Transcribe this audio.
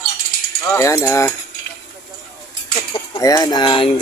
Ayan, ayan ang.